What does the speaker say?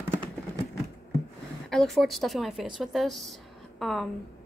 I look forward to stuffing my face with this.